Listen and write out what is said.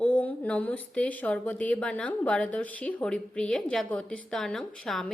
ওং নমস্তে সর্বদেবানাং বরদর্শী হরিপ্রিয়ে জাগতিস্থানং স্বামী।